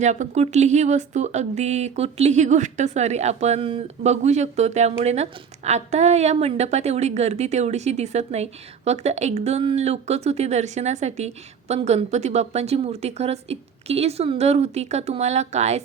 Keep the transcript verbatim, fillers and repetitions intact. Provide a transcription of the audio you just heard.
म्हणजे आपण कुठलीही वस्तू, अगदी कुठलीही गोष्ट सॉरी, आपण बघू शकतो. त्यामुळे ना आता या मंडपात एवढी गर्दी तेवढीशी दिसत नाही, फक्त एक दोन लोकच होते दर्शनासाठी. पण गणपती बाप्पांची मूर्ती खरंच इतकी सुंदर होती का तुम्हाला काय.